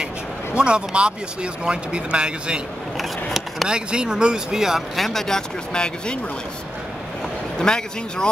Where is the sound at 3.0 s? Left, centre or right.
Centre.